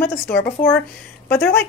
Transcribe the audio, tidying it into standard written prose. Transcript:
At the store before, but they're like